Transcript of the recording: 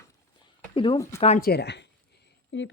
ഇതും കാണിച്ചു തരാം. ഇനി.